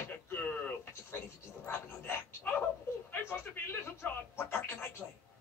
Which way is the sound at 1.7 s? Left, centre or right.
Left.